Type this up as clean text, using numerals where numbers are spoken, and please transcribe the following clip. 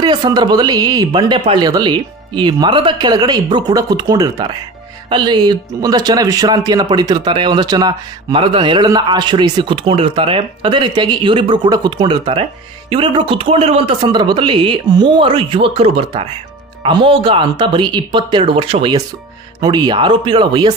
ಸಂದರ್ಭದಲ್ಲಿ ಈ ಬಂಡೆಪಾಳ್ಯದಲ್ಲಿ ಈ ಮರದ ಕೆಳಗಡೆ ಇಬ್ಬರು ಕೂಡ ಕುತ್ಕೊಂಡಿರ್ತಾರೆ. ಅಲ್ಲಿ ಒಂದಷ್ಟು ಜನ ವಿಶ್ರಾಂತಿಯನ್ನು ಪಡಿತಿರ್ತಾರೆ, ಒಂದಷ್ಟು ಜನ ಮರದ ನೆರಳನ್ನು ಆಶ್ರಯಿಸಿ ಕುತ್ಕೊಂಡಿರ್ತಾರೆ. ಅದೇ ರೀತಿಯಾಗಿ ಇವರಿಬ್ಬರು ಕೂಡ ಕುತ್ಕೊಂಡಿರ್ತಾರೆ. ಇವರಿಬ್ಬರು ಕುತ್ಕೊಂಡಿರುವಂಥ ಸಂದರ್ಭದಲ್ಲಿ ಮೂವರು ಯುವಕರು ಬರ್ತಾರೆ. ಅಮೋಘ ಅಂತ ಬರೀ 22 ವರ್ಷ ವಯಸ್ಸು. ನೋಡಿ, ಈ ಆರೋಪಿಗಳ ವಯಸ್ಸು.